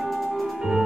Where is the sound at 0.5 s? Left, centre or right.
Centre.